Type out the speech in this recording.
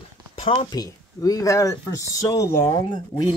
Pompey. We've had it for so long. We